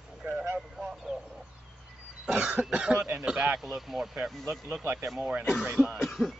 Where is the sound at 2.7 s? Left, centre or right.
Right.